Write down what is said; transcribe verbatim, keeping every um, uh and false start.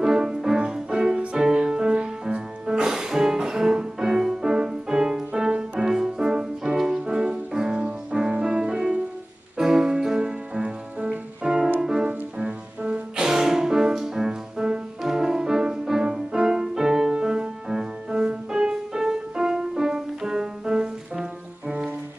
(no speech)